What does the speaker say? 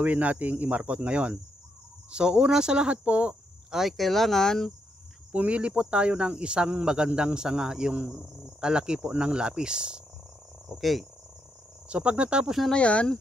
Gawin nating imarkot ngayon. So una sa lahat po ay kailangan pumili po tayo ng isang magandang sanga, yung kalaki po ng lapis. Okay. So pag natapos na yan,